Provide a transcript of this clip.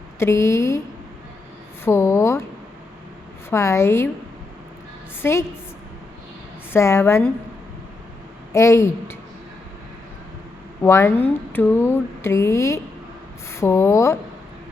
3, 4, 5, 6, 7, 8. 1, 2, 3, 4.